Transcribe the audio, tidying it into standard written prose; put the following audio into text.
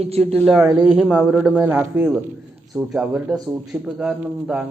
നിശ്ചയിച്ചിട്ടില്ല അലൈഹിം അവരുടെ മേൽ ഹഫീദ് അവരുടെ സൂക്ഷിപ്പുകാരനൊന്നും.